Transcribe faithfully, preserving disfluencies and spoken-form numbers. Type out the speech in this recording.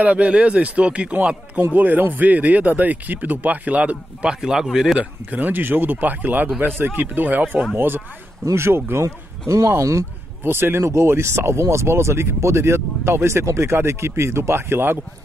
Galera, beleza? Estou aqui com, a, com o goleirão Vereda da equipe do Parque Lago, Parque Lago. Vereda, grande jogo do Parque Lago versus a equipe do Real Formosa. Um jogão, um a um. Você ali no gol ali, salvou umas bolas ali que poderia talvez ser complicada a equipe do Parque Lago.